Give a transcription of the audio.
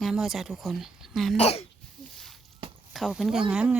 งามบ่จ้าทุกคน งามเนาะ ข้าวเพิ่นก็งาม